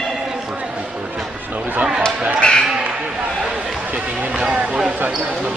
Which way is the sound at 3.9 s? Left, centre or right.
Right.